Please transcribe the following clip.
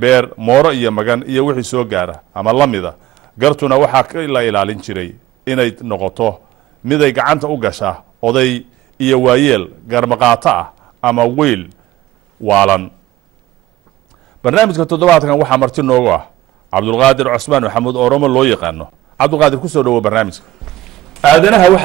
Beer, mooro iyo magan iyo wixii soo gaara ama la mida. Gartuna waxaa la ilaalin jiray inay noqoto miday gacanta u gasha oday iyo waayeel garmaqaato ah ama weyl waalan. Barnaamijka toddobaadkan waxaa marti noogu ah Cabdulqaadir Cusmaan Maxamuud Oromo loo yaqaano. Cabdulqaadir, kusoo dhawo barnaamijka. Aadanaha.